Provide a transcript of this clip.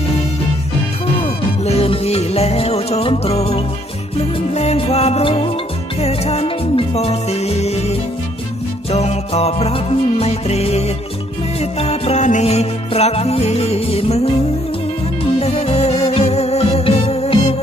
โทษลืมพี่แล้วโจมตรู ลืมเพลงความรู้แค่ชั้นป.4 จงตอบรับไมตรีเมตตาปราณีรักพี่เหมือนเดิม